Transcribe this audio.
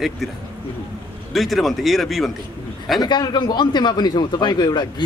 एकतिर, दुईतिर भन्थे, ए र बी भन्थे। हामी कार्यक्रमको अन्त्यमा पनि छौँ। तपाईँको एउटा।